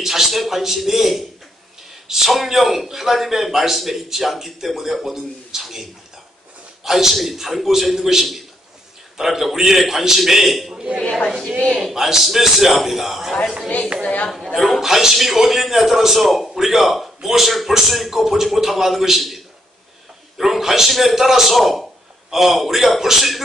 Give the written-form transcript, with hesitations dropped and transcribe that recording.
자신의 관심이 성령 하나님의 말씀에 있지 않기 때문에 오는 장애입니다. 관심이 다른 곳에 있는 것입니다. 따라합니다. 우리의 관심이 말씀에 있어야 합니다. 여러분, 관심이 어디에 있냐에 따라서 우리가 무엇을 볼 수 있고 보지 못하고 하는 것입니다. 여러분, 관심에 따라서 우리가 볼 수 있는